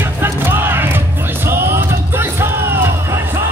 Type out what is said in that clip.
どっこいしょどっこいしょ。